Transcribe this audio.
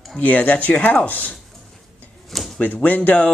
Yeah, that's your house. With windows.